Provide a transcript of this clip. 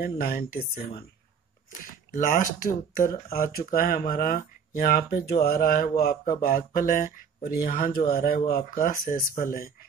97। Last उत्तर आ चुका है हमारा। यहाँ पे जो आ रहा है वो आपका भागफल है और यहाँ जो आ रहा है वो आपका शेषफल है।